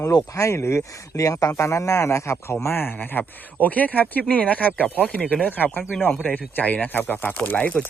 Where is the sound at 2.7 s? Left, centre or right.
Left.